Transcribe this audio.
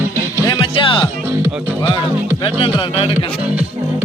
ఏ మచ్చా. Okay. పెట్టండి రా.